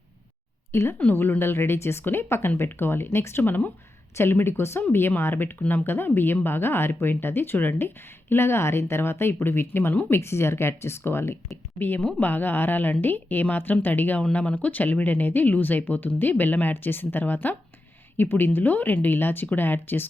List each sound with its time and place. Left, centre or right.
0.7 s speech: left
10.2 s speech: left
12.2 s speech: left